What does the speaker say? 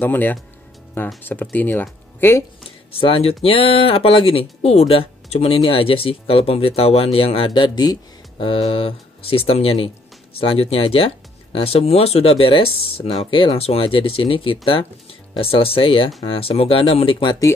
Teman ya. Nah, seperti inilah. Oke. Selanjutnya apa lagi nih? Udah, cuman ini aja sih kalau pemberitahuan yang ada di sistemnya nih. Selanjutnya aja. Nah, semua sudah beres. Nah, oke, langsung aja di sini kita selesai ya. Nah, semoga Anda menikmati.